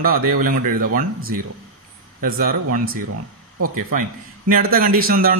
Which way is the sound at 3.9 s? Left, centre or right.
Right.